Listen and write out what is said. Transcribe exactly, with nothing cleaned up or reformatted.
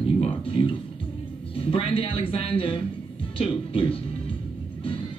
You are beautiful. Brandy Alexander. Two, please.